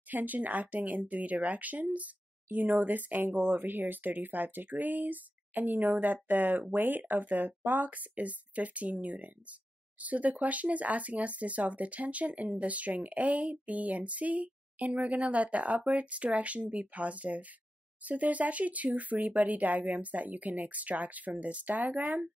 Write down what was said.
Tension acting in three directions. You know this angle over here is 35 degrees, and you know that the weight of the box is 15 newtons. So the question is asking us to solve the tension in the string A, B, and C, and we're going to let the upwards direction be positive. So there's actually two free body diagrams that you can extract from this diagram.